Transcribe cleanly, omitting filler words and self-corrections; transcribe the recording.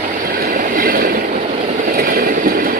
(no speech)